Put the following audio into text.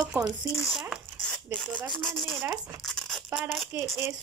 Con cinta, de todas maneras, para que